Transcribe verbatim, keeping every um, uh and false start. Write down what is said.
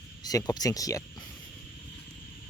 เสียงกบเสียงเขียด